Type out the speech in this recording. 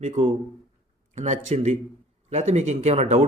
మీకు నచ్చింది, లేకపోతే మీకు ఇంకేమైనా డౌట్.